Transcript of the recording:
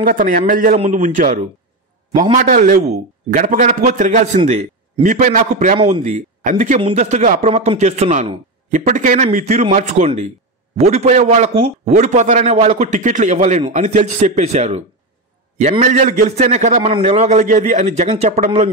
తన ఎమ్మెల్యేల ముందు ఉంచారు. మొహమాటాలు లేవు, గడప గడపకు తిరగాల్సిందే. మీపై నాకు ప్రేమ ఉంది, అందుకే ముందస్తుగా అప్రమత్తం చేస్తున్నాను. ఇప్పటికైనా మీ తీరు మార్చుకోండి. ఓడిపోయే వాళ్లకు, ఓడిపోతారనే వాళ్లకు టికెట్లు ఇవ్వలేను అని తేల్చి చెప్పేశారు. ఎమ్మెల్యేలు గెలిస్తేనే కదా మనం నిలవగలిగేది అని జగన్ చెప్పడంలో.